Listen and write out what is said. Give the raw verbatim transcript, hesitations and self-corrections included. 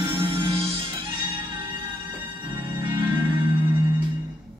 (no speech)